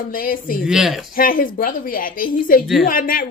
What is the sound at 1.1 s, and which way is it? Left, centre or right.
A woman's voice, left.